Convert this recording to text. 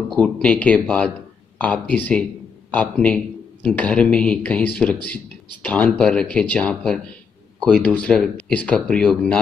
कूटने के बाद आप इसे अपने घर में ही कहीं सुरक्षित स्थान पर रखें जहां पर कोई दूसरा व्यक्ति इसका प्रयोग ना।